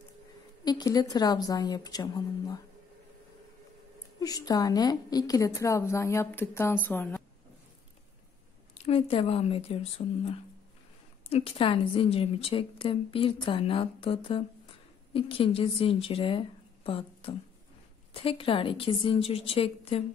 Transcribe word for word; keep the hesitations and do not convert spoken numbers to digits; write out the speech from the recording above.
İkili trabzan yapacağım hanımlar. üç tane ikili trabzan yaptıktan sonra ve devam ediyoruz hanımlar. İki tane zincirimi çektim, bir tane atladım, ikinci zincire battım. Tekrar iki zincir çektim.